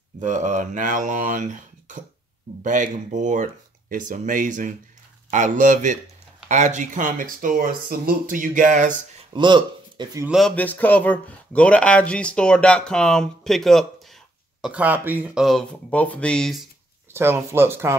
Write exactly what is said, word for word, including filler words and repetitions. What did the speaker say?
The uh, nylon bag and board. It's amazing. I love it. I G Comic Store, salute to you guys. Look, if you love this cover, go to I G store dot com, pick up a copy of both of these. Tell them Flux Comics.